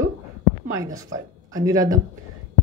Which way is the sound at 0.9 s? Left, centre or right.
Centre.